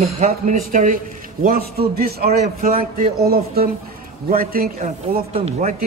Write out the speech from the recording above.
Health Ministry wants to this area flank the all of them writing and all of them writing.